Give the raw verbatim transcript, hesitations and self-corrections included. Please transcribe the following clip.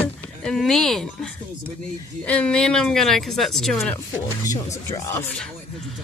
And then, and then I'm gonna, because that's due in at four, because she wants a draft.